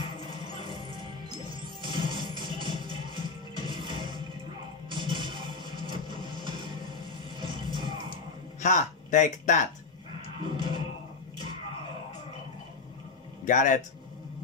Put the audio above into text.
Ha! Take that! Got it.